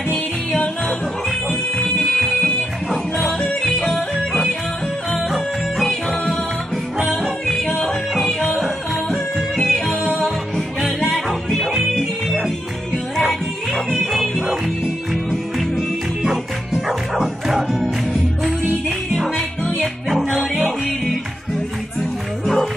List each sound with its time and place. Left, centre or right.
1.5 s music: centre
2.9 s yodeling: centre
5.1 s music: centre
7.8 s music: centre
11.1 s music: centre
16.7 s music: centre